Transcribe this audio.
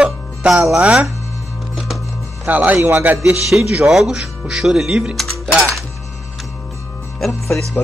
Tá lá. Tá lá aí um HD cheio de jogos. O Choro é livre. Ah. Era pra fazer esse barulho.